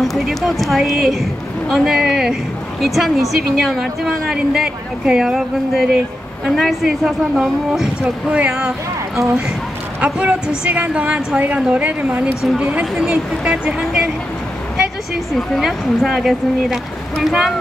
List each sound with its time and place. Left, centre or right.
0.0 s a woman's voice: centre
9.9 s a woman's voice: centre
13.7 s a woman's voice: centre
15.3 s a woman's voice: centre